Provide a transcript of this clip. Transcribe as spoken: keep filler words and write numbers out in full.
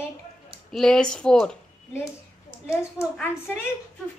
Less four. Less less four. Answer is.